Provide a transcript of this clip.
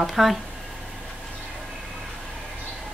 Thôi.